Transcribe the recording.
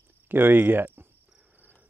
Get what you get.